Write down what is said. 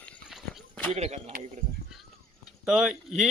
इकडे कर ना, इकडे कर. तर ही.